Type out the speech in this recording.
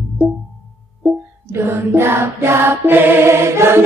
Don dap dape.